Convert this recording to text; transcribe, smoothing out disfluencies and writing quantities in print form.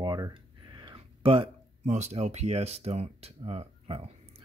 Water. But most LPS don't, well,